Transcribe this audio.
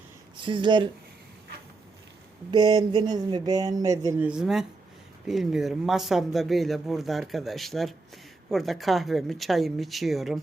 Sizler beğendiniz mi, beğenmediniz mi bilmiyorum. Masamda böyle burada arkadaşlar. Burada kahvemi, çayımı içiyorum.